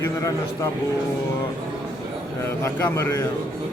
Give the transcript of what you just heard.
Генерального штабу на камери.